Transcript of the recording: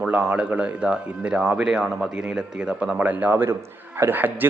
ആളുകൾ ഇതാ ഇന്ന് രാവിലെയാണ് മദീനയിലെത്തിയത്. അപ്പോൾ നമ്മളെല്ലാവരും ഒരു ഹജ്ജ്.